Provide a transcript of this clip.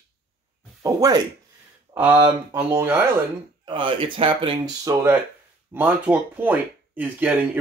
away. On Long Island, it's happening so that Montauk Point is getting